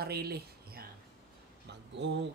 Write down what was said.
Sarili. Yan. Maghuhugas.